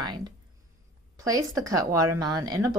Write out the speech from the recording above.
Place the cut watermelon in a